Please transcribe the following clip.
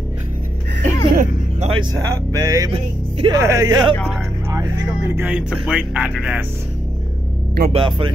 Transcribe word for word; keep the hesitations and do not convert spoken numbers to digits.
Nice hat, babe. Thanks. Yeah, yep. I think I'm, I think I'm gonna gain some weight after this. Oh, Bethany.